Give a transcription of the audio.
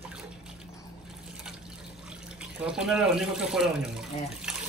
Voy a poner el abanico aquí afuera, doña.